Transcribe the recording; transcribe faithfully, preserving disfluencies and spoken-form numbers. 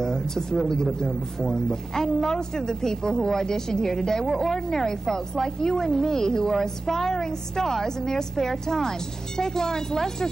Uh, it's a thrill to get up there and perform. But And most of the people who auditioned here today were ordinary folks like you and me who are aspiring stars in their spare time. Take Lawrence Lester.